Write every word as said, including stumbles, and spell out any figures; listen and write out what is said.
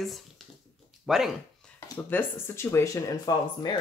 Wedding. So this situation involves marriage.